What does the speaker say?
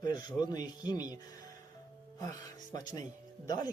Без жодної хімії. Ах, смачний. Далі.